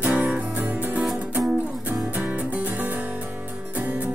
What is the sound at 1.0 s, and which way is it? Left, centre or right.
Music, centre.